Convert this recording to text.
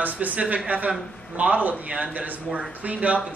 A specific FM model at the end that is more cleaned up and